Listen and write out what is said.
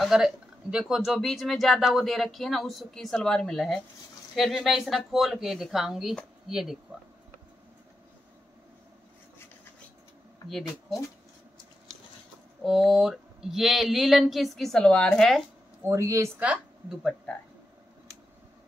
अगर देखो जो बीच में ज्यादा वो दे रखी है ना उसकी सलवार मिला है, फिर भी मैं इसने खोल के दिखाऊंगी। ये देखो, ये देखो, और ये लीलन की इसकी सलवार है और ये इसका दुपट्टा है।